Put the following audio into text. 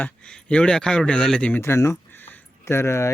एवढ्या खारुड्या झाल्या ते मित्रांनो. तर.